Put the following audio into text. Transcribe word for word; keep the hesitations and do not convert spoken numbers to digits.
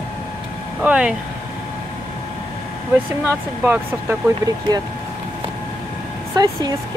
Ой, восемнадцать баксов такой брикет. Сосиски.